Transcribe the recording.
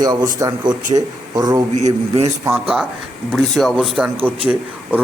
অবস্থান করছে রবি, মেষ ফাঁকা, বৃষে অবস্থান করছে।